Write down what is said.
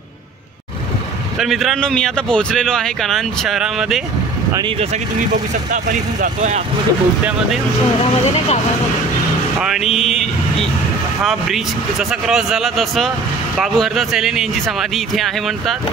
तर मित्रांनो, मी आता पोहोचलेलो आहे कन्हान शहरामध्ये आणि जसं की तुम्ही बघू शकता, आपण इथून जातो आहे आतमध्ये बोगद्यामध्ये. शहरामध्ये नाही, गावामध्ये. आणि हा ब्रिज जसा क्रॉस झाला तसं बाबू हरदास एलेन यांची समाधी इथे आहे म्हणतात.